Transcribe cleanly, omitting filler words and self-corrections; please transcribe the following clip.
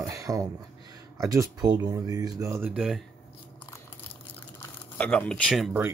Oh my. I just pulled one of these the other day. I got Machamp Break.